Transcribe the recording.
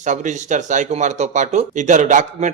Sub register Sai Kumar తో పాటు ఇద్దరు డాక్యుమెంట్.